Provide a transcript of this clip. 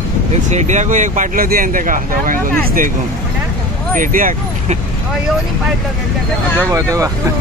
एक शेटयाकूय एक पाटलो दी आनी तेका दोगांयकूय नुस्तें शेटयाक. तो.